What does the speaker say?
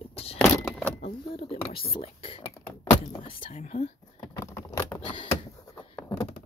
A little bit more slick than last time, huh?